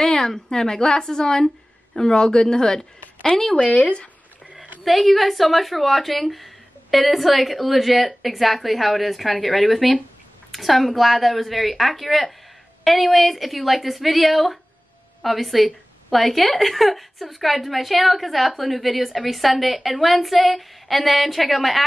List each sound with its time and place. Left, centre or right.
0.0 s a woman's voice: centre
3.5 s speech: left
4.8 s a woman's voice: centre